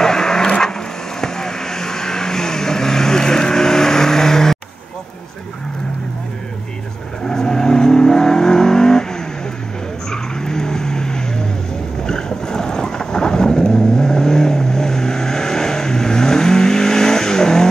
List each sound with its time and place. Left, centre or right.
0.0 s vehicle: centre
0.5 s wood: centre
1.2 s vehicle: centre
7.2 s vehicle: centre
10.1 s vehicle: centre